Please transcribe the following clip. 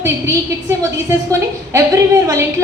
3 kits ఏమో తీసేసుకొని everywhere వాళ్ళ ఇంట్లో.